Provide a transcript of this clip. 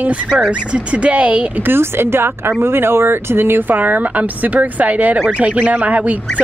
Things first, today, Goose and Duck are moving over to the new farm. I'm super excited. We're taking them.